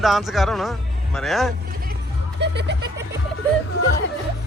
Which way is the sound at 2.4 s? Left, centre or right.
Right.